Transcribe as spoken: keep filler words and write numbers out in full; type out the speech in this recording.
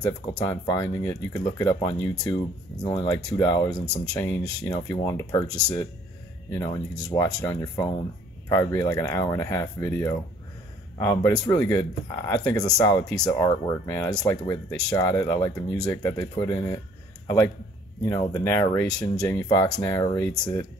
Difficult time finding it. You could look it up on YouTube. It's only like two dollars and some change, you know, if you wanted to purchase it, you know, and you could just watch it on your phone. Probably be like an hour and a half video. Um, but it's really good. I think it's a solid piece of artwork, man. I just like the way that they shot it. I like the music that they put in it. I like, you know, the narration. Jamie Foxx narrates it.